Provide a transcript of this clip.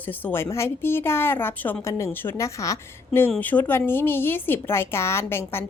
สวยๆมาให้พี่ๆได้รับชมกัน 1 ชุดนะคะ 1 ชุดวันนี้มี 20 รายการแบ่งปัน